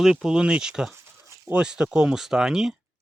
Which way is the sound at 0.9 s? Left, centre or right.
Right.